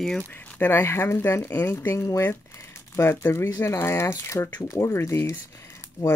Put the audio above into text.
You that I haven't done anything with, but the reason I asked her to order these was